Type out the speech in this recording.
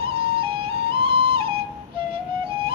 (no speech)